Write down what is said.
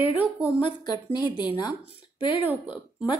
पेड़ों को मत कटने देना, पेड़ों मत।